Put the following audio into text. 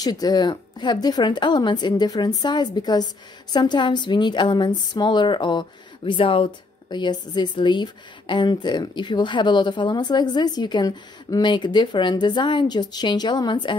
Should have different elements in different size, because sometimes we need elements smaller or without, yes, this leaf. And if you will have a lot of elements like this, you can make different design, just change elements.